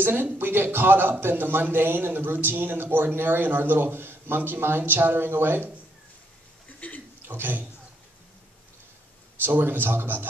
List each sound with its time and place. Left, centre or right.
0.0 s a man's voice: right
6.8 s a sound: left
7.2 s a man's voice: right
9.4 s a man's voice: right